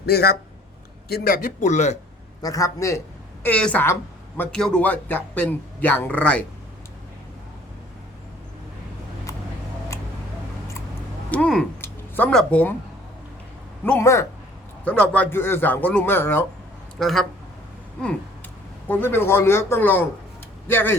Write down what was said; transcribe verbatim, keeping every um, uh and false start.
นี่ครับ กินแบบญี่ปุ่นเลยนะครับ นี่ เอ สาม มาเคี้ยวดูว่าจะเป็นอย่างไร อืมสำหรับผม นุ่มมากสำหรับวากิว เอ สาม ก็นุ่มมากแล้วนะครับ อืม คนที่เป็นคอเนื้อต้องลอง แยกให้